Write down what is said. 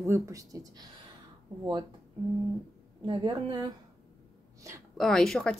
Выпустить. Вот. Наверное. Еще